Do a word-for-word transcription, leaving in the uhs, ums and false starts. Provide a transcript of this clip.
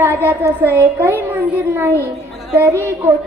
राजाचं असं एकही मंदिर नाही, तरी.